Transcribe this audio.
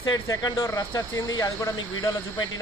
Side second door rust వచ్చింది, అది కూడా మీకు వీడియోలో చూపెట్టిన.